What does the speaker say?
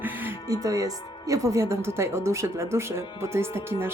I to jest, ja powiadam tutaj o duszy dla duszy, bo to jest taki nasz